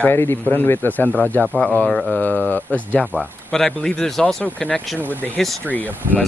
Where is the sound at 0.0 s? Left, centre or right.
Left.